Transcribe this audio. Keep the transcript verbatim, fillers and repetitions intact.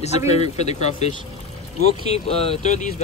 This is perfect for the crawfish. We'll keep, uh, throw these back.